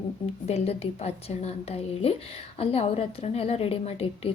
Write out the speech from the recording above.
ಬೆಲ್ಲದ ದೀಪ ಹಚ್ಚೋಣ ಅಂತ ಹೇಳಿ ಅಲ್ಲೇ ಅವ್ರ ಹತ್ರನೇ ಎಲ್ಲ ರೆಡಿ ಮಾಡಿ.